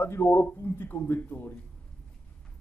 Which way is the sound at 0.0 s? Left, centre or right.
Left.